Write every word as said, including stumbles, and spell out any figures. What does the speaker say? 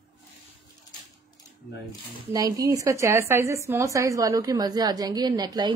Nineteen इसका chest size है, small size वालों के मजे आ जाएंगे। नेकलाइन।